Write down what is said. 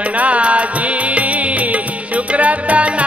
जी सुकृत।